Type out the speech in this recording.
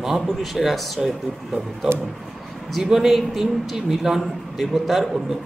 মহাপুরুষের আশ্রয় দুর্লভতম। জীবনে এই তিনটি মিলন দেবতার।